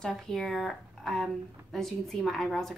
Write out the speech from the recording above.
Stuff here. As you can see, my eyebrows are